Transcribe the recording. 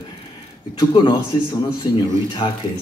¿Tú conoces una señorita que